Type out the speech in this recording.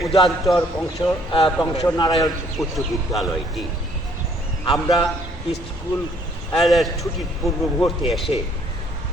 উজানচর কংসনারায়ণ উচ্চ বিদ্যালয়টি। আমরা স্কুল ছুটির পূর্ব মুহূর্তে এসে।